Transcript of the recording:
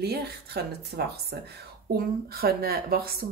Licht können zu wachsen, um können Wachstum.